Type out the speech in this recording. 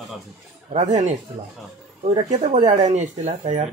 ରାଧେ। ରାଧେ ଆନି ଆସିଥିଲା। ହଁ। ତ ଏଇଟା କେତେ ବଜେ ଆଡ଼େ ଆନି ଆସିଥିଲା ଟାୟାର?